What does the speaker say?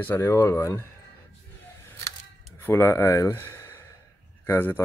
This is the old one, full of oil, because it